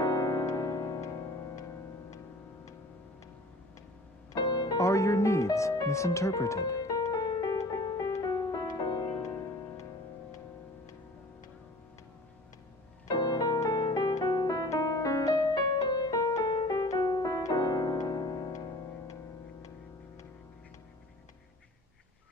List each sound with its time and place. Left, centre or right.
0.0 s music: left
4.4 s music: left
4.7 s speech: left
5.9 s music: left
13.1 s music: left
13.8 s music: left
17.2 s piano: left